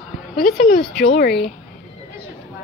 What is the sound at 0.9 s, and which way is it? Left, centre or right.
Speech, left.